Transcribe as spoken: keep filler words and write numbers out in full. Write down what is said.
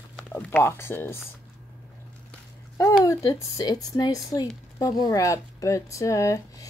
boxes. Oh, it's, it's nicely bubble wrapped, but, uh,